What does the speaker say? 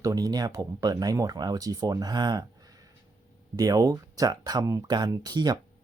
ตัวนี้เนี่ยผมเปิด Night Mode ของ ROG Phone 5 เดี๋ยวจะทำการเทียบ